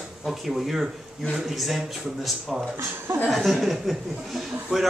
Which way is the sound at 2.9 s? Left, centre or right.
Right.